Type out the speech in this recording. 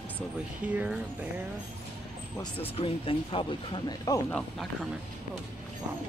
What's over here? Bear. What's this green thing? Probably Kermit. Oh, no, not Kermit. Oh, wrong.